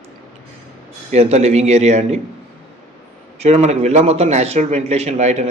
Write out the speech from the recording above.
ఇదంతా living area అండి. చూడండి, మనకి విల్లా మొత్తం natural ventilation light అనేది.